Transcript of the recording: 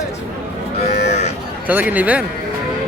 চাচা কি নেবেন?